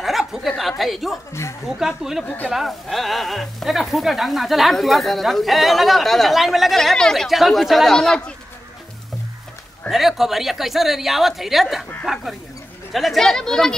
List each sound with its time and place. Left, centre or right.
0.0 s a sound: centre
0.5 s speech: centre
2.2 s speech: left
2.5 s speech: centre
9.8 s speech: centre
12.9 s speech: centre